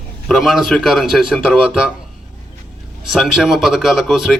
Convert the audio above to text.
ప్రమాణ స్వీకారం చేసిన తర్వాత సంక్షేమ పథకాలకు శ్రీ.